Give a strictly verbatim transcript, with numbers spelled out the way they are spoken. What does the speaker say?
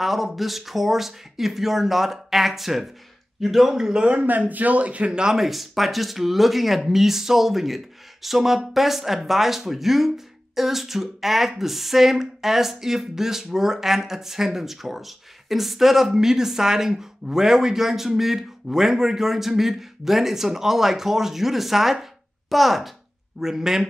Out of this course if you're not active. You don't learn managerial economics by just looking at me solving it. So my best advice for you is to act the same as if this were an attendance course. Instead of me deciding where we're going to meet, when we're going to meet, then it's an online course, you decide. But remember,